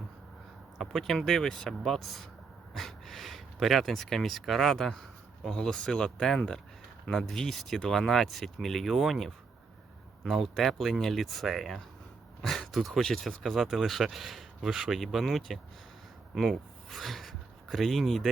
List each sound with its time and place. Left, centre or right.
0.8 s speech: centre